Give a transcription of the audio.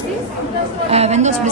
Vendos.